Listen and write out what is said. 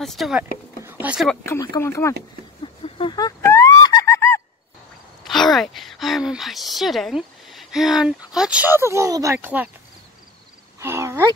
Let's do it. Let's do it. Come on, come on, come on. Alright, I'm in my sitting, and let's show the lullaby clip. Alright.